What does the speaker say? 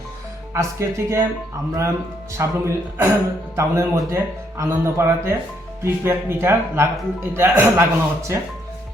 আজকে থেকে আমরা সাবরুম টাউনের মধ্যে আনন্দপাড়াতে প্রিপেড মিটার এটা লাগানো হচ্ছে।